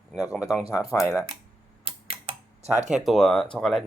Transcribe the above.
แล้วก็ไม่ต้องชาร์จไฟแล้ว ชาร์จแค่ตัวช็อกโกแลต